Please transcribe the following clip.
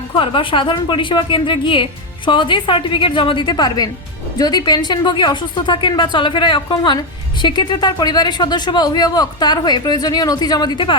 ডাকঘর বা সাধারণ পরিষেবা কেন্দ্রে গিয়ে সহজেই সার্টিফিকেট জমা দিতে পারবেন। যদি পেনশনভোগী অসুস্থ থাকেন বা চলাফেরায় অক্ষম হন, সেক্ষেত্রে তার পরিবারের সদস্য বা অভিভাবক তার হয়ে প্রয়োজনীয় নথি জমা দিতে পারবেন।